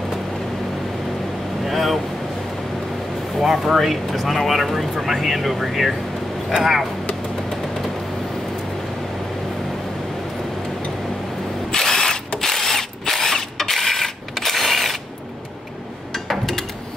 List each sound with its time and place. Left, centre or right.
1.7 s vehicle: centre
3.3 s speech: centre
11.7 s drill: centre
12.4 s mechanisms: centre
14.4 s a sound: centre
16.1 s a sound: centre